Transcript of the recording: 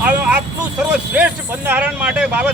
આટલું સર્વશ્રેષ્ઠ બંધારણ માટે બાબા.